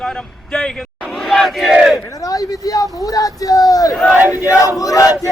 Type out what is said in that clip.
Jai Hind. Pinarayi Vijaya മൂരാച്ചി.